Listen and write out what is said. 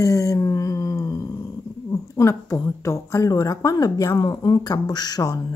Un appunto, allora, quando abbiamo un cabochon